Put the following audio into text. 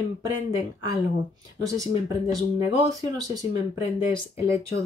Emprenden algo. No sé si me emprendes un negocio, no sé si me emprendes el hecho.